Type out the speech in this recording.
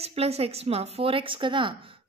Plus X మా 4x కదా.